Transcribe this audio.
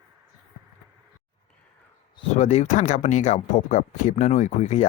สวัสดีทุกท่านครับวันนี้กับพบกับคลิปน้าหนุ่ยคุยขยะ